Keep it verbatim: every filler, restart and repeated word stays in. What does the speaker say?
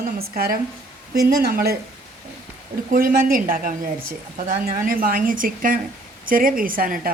നമസ്കാരം. പിന്നെ നമ്മൾ ഒരു കുഴിമന്തി ഉണ്ടാക്കാൻ വിചാരിച്ച്. അപ്പോൾ അതാ ഞാൻ വാങ്ങിയ ചിക്കൻ ചെറിയ പീസാണ് കേട്ടോ.